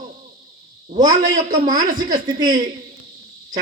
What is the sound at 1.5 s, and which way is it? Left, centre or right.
A man's voice, centre.